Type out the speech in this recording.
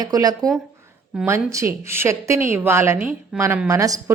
నాయకులకు మంచి శక్తిని ఇవ్వాలని మనం మనస్ఫూర్తి.